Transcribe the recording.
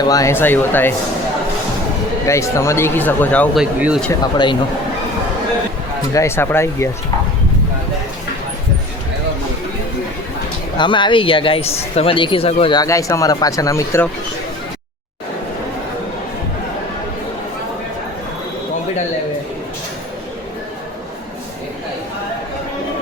वहाँ ऐसा ही होता है. ગાઈસ, તમે દેખી શકો છો, આવું કંઈક વ્યૂ છે આપણા અહીંનો. ગાઈસ, આપણે આવી ગયા છે, અમે આવી ગયા. ગાઈસ, તમે દેખી શકો છો. આ ગાઈસ, અમારા પાછળના મિત્રો કોમ્પ્યુટર લેવે.